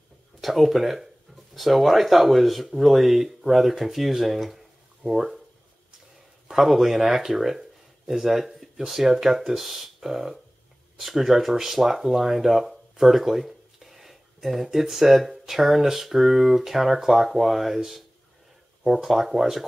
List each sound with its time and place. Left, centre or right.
0.4 s speech: centre
6.5 s speech: centre